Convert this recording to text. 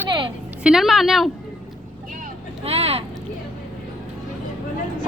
সিনার মা, নাও। হ্যাঁ।